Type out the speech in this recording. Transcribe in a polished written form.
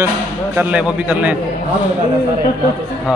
कर लें, वो भी कर लें। हाँ।